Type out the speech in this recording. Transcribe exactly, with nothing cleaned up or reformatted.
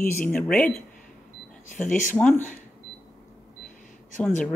Using the red for this one. This one's a